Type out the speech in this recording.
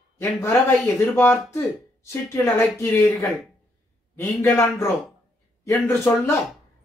என் வரவை எதிர்பார்த்து சிற்றில் அழைக்கிறீர்கள், நீங்கள் அன்றோ என்று சொல்ல.